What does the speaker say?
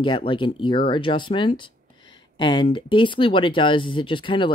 Get like an ear adjustment. And basically what it does is it just kind of